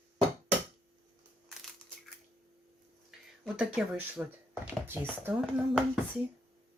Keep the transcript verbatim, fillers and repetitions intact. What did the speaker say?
Отаке вийшло тісто на млинці.